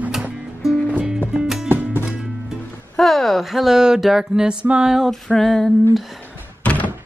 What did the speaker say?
Oh, hello, darkness, my old friend.